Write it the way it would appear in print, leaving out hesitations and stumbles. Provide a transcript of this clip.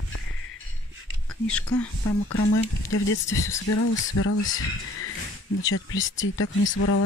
Книжка про макраме. Я в детстве все собиралась, собиралась начать плести. И так и не собралась.